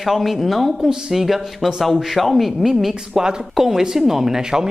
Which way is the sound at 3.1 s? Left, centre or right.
Right.